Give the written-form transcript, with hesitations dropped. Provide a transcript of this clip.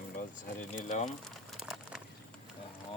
আমরা ঝাড়িয়ে নিলাম। এখন।